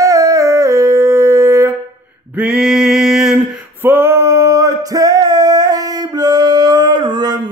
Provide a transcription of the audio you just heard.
Been for blood run.